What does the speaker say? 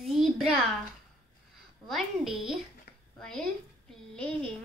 Zebra. One day, while playing